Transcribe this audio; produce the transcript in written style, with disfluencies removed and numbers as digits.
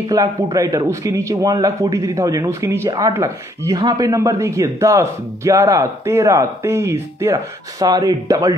1 lakh put writer, उसके नीचे 1,43,000, उसके नीचे 8 लाख। यहाँ पे नंबर देखिए 10, 11, 13, 23, 13, सारे डबल।